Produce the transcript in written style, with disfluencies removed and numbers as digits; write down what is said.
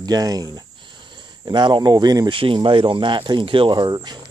gain. And I don't know of any machine made on 19 kilohertz.